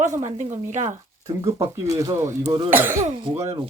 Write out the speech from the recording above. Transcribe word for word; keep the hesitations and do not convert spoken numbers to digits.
모아서 만든 겁니다. 등급 받기 위해서 이거를 보관해 놓고.